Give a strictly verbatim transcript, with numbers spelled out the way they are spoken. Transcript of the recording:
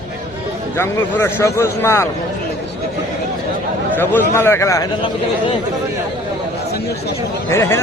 জঙ্গলপুরের সবুজ মাল, সবুজ মালের খেলা। এটার নাম কি?